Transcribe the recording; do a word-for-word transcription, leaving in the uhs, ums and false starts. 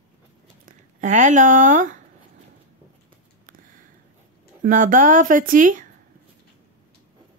على نظافة.